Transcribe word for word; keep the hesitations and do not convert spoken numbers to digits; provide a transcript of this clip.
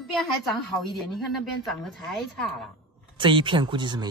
这边还长好一点，你看那边长得太差了。这一片估计是没。